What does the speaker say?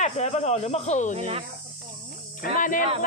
บเลยป้าถอนเดี๋ยวเมื่อคืนนี่ มาเนี่ย